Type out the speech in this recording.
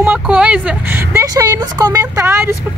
Alguma coisa, deixa aí nos comentários.